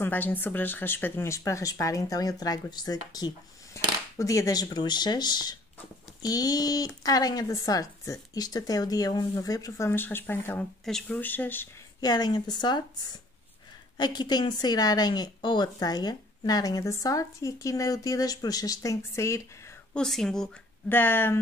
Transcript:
Sondagem sobre as raspadinhas para raspar, então eu trago-vos aqui o Dia das Bruxas e a Aranha da Sorte. Isto até o dia 1 de novembro, vamos raspar então as bruxas e a Aranha da Sorte. Aqui tem que sair a aranha ou a teia na Aranha da Sorte e aqui no Dia das Bruxas tem que sair o símbolo da